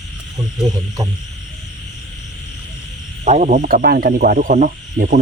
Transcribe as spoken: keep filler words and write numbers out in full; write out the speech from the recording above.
คนจะได้เห็นกัน ไปครับผมกลับบ้านกันดีกว่าทุกคนเนาะเดี๋ยวพรุ่ง